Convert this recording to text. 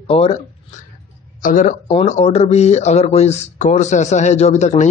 और अगर on order भी अगर कोई कोर्स ऐसा है जो अभी तक नहीं।